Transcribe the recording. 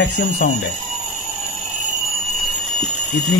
Maximum sound है, इतनी।